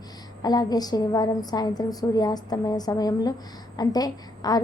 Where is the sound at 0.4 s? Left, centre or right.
Centre.